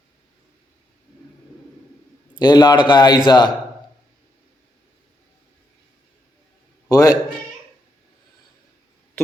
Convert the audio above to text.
हे लाड काय आईचा? होय.